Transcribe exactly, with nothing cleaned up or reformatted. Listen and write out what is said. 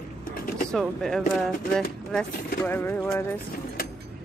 Sort of bit of a less, whatever the word is.